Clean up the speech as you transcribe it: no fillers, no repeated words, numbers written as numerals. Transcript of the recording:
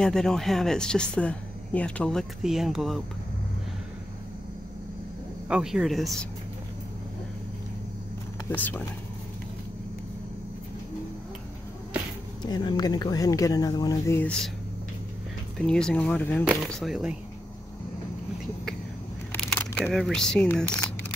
Yeah, they don't have it. It's just you have to lick the envelope. Oh, here it is. This one. And I'm going to go ahead and get another one of these. Been using a lot of envelopes lately. I think I've ever seen this.